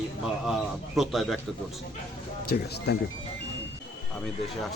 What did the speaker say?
প্রত্যয় ব্যক্ত করছি। ঠিক আছে, thank you. আমি দেশে।